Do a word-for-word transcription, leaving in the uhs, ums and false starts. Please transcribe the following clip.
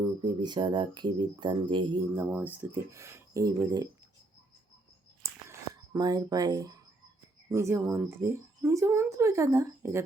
রূপে বিশালাক্ষী বিদ্যান দেহি নমস্তুতে। এই বলে মায়ের পায়ে নিজ মন্ত্রে, নিজ মন্ত্র এটা না, এটা।